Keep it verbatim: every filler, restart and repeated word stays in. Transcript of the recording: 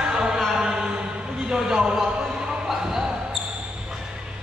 Pergi jauh-jauh apa, pergi bapak lah.